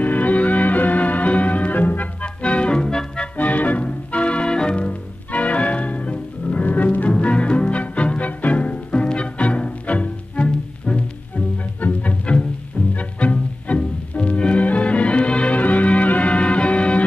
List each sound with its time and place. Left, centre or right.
0.0 s music: left
2.2 s music: left
3.3 s music: left